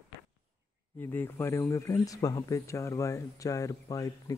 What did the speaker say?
ये देख पा रहे होंगे फ्रेंड्स, वहाँ पे चार पाइप।